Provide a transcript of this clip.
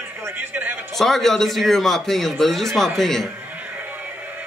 Sorry if y'all disagree with my opinions, but it's just my opinion.